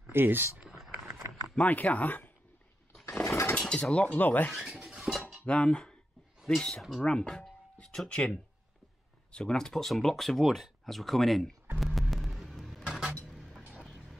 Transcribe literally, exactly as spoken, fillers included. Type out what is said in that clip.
Is my car is a lot lower than this ramp. It's touching. So we're gonna have to put some blocks of wood as we're coming in.